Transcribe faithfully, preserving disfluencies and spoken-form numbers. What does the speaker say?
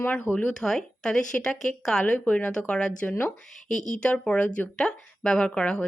তোমার হলুদ হয়, তাহলে সেটাকে কালোয় পরিণত করার জন্য এই ইতর পরাগযোগটা ব্যবহার করা হচ্ছে।